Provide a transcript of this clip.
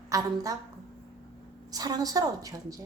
아름답고 사랑스러운 존재.